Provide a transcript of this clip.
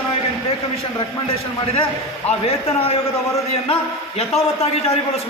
ಆಯೋಗ pay commission recommendation ಮಾಡಿದೆ, ಆ ವೇತನ ಆಯೋಗದ ವರದಿಯನ್ನು ಯಥಾವತ್ತಾಗಿ ಜಾರಿಗೊಳಿಸಬೇಕು.